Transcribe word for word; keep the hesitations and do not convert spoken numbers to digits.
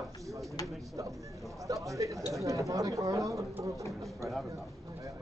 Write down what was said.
Stop, stop saying that. Yeah, Monte Carlo, World Championship. Spread out enough.